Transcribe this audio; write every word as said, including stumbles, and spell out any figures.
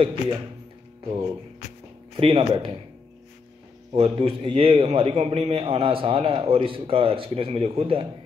सकती है, तो फ्री ना बैठें। और दूस ये हमारी कंपनी में आना आसान है और इसका एक्सपीरियंस मुझे खुद है।